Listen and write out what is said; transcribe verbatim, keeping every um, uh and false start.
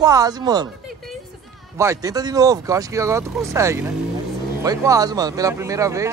Quase, mano. Vai, tenta de novo, que eu acho que agora tu consegue, né? Foi quase, mano. Pela primeira vez.